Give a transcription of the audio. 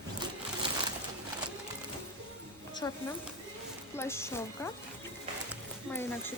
Чорна плащовка. Має інакший.